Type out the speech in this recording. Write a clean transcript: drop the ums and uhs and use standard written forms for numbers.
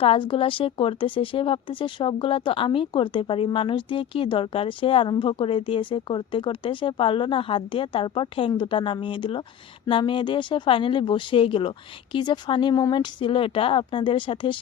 কাজগুলা সে করতেছে, সে ভাবতেছে সবগুলা তো আমি করতে পারি, মানুষ দিয়ে কি দরকার। সে আরম্ভ করে দিয়েছে, করতে করতে সে পারলো না, হাত দিয়ে তারপর ঠ্যাং দুটা নামিয়ে দিল। নামিয়ে দিয়ে সে ফাইনালি বসেই গেল। কি যে ফানি মোমেন্ট ছিল এটা, আপনাদের সাথে।